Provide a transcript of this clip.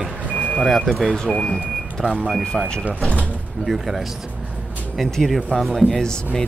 RATP's own tram manufacturer in Bucharest. Interior paneling is made